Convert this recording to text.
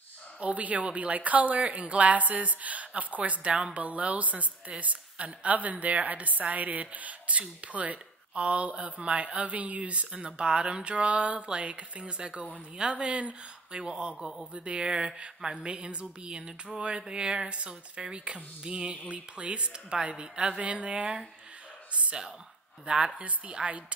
Over here will be like color and glasses. Of course, down below, since there's an oven there, I decided to put all of my oven use in the bottom drawer, like things that go in the oven, they will all go over there. My mittens will be in the drawer there. So it's very conveniently placed by the oven there. So that is the idea.